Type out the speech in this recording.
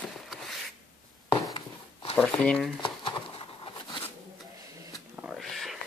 Por fin. A ver.